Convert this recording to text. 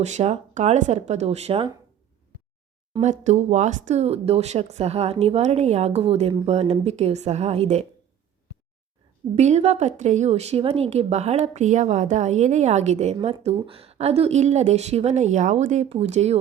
ದೋಷ, ಕಾಳಸರ್ಪದೋಷ ಮತ್ತು ವಾಸ್ತು ದೋಷ ಸಹ ನಿವಾರಣೆಯಾಗುವುದೆಂಬ ನಂಬಿಕೆಯೂ ಸಹ ಇದೆ. ಬಿಲ್ವಪತ್ರೆಯು ಶಿವನಿಗೆ ಬಹಳ ಪ್ರಿಯವಾದ ಎಲೆಯಾಗಿದೆ ಮತ್ತು ಅದು ಇಲ್ಲದೆ ಶಿವನ ಯಾವುದೇ ಪೂಜೆಯು.